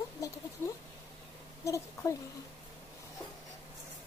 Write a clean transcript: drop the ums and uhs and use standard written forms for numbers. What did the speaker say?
लेके देखेंगे, ये देखिए खुल रहा है।